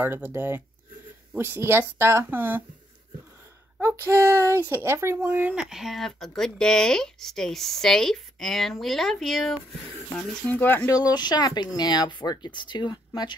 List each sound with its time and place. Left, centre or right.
0.0 s speech: right
4.0 s speech: right
5.2 s speech: right
5.5 s speech: centre
10.1 s speech: left
10.9 s speech: left